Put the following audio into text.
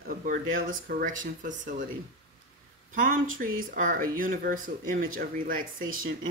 of Bordellis Correction Facility. Palm trees are a universal image of relaxation.